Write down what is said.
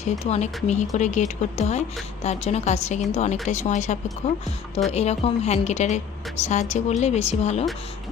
যেহেতু অনেক মিহি করে গেট করতে হয়, তার জন্য কাজটা কিন্তু অনেকটাই সময় সাপেক্ষ। তো এরকম হ্যান্ড গেটারের সাহায্য করলে বেশি ভালো।